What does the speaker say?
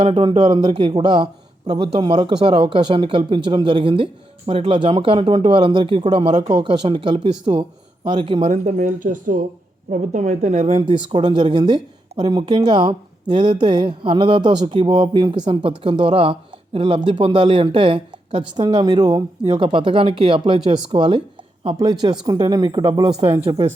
కానటువంటి వారందరికీ కూడా ప్రభుత్వం మరొకసారి అవకాశాన్ని కల్పించడం జరిగింది. మరి ఇట్లా జమ కానటువంటి వారందరికీ కూడా మరొక అవకాశాన్ని కల్పిస్తూ వారికి మరింత మేలు చేస్తూ ప్రభుత్వం అయితే నిర్ణయం తీసుకోవడం జరిగింది. మరి ముఖ్యంగా ఏదైతే అన్నదాత సుఖీభవ పిఎం కిసాన్ పథకం ద్వారా మీరు లబ్ధి పొందాలి అంటే ఖచ్చితంగా మీరు ఈ యొక్క పథకానికి అప్లై చేసుకోవాలి. అప్లై చేసుకుంటేనే మీకు డబ్బులు వస్తాయని చెప్పేసి.